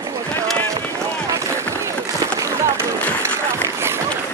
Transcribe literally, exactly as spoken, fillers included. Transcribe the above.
Вот, а, то как бы мы туда бы.